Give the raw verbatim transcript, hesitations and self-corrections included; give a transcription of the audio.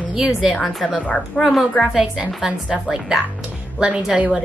Use it on some of our promo graphics and fun stuff like that. Let me tell you what